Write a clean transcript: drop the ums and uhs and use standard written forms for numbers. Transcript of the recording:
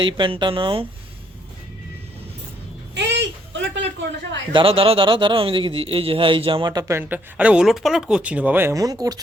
এই প্যান্টটা নাও। এই ওলট পালট করো না সবাই। দাঁড়াও দাঁড়াও দাঁড়াও দাঁড়াও, আমি দেখি দিই। এই যে হ্যাঁ, এই জামাটা প্যান্টটা। আরে ওলট পালট করছি না বাবা, এমন করছো।